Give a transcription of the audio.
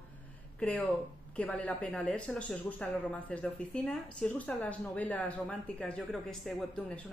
Creo que vale la pena leérselo si os gustan los romances de oficina. Si os gustan las novelas románticas, yo creo que este webtoon es una